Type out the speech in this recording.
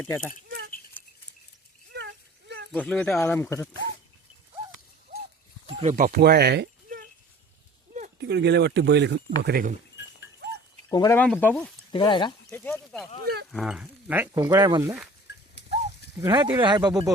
ते आता बसलो इथं आराम करत. तिकडे बापू आहे, तिकडे गेले वाटते बैल घेऊन, बकरे घेऊन. कोंबड्या बाबू तिकडे आहे का? हां, नाही, कोंबड्या आहे म्हणलं. तिकडे आहे, तिकडे आहे बाबू.